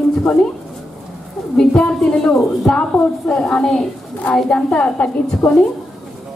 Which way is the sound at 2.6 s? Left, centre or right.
Centre.